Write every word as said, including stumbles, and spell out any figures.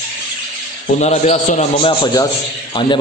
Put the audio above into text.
Bunlara biraz sonra mama yapacağız. Anne.